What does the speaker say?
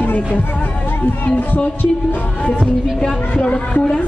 Ixtlilxóchitl, que significa flor oscura.